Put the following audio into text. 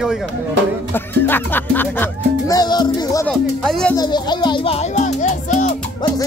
Oiga, me dormí. Me dormí, bueno, ahí viene, ahí va, ahí va, ahí va, eso. Bueno,